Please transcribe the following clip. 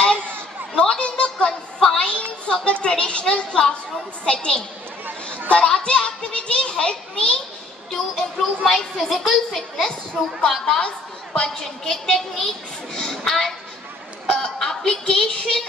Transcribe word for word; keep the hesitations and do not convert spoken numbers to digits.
Not in the confines of the traditional classroom setting. Karate activity helped me to improve my physical fitness through katas, punch and kick techniques, and uh, application.